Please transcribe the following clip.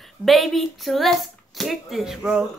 Baby. So let's get this, bro.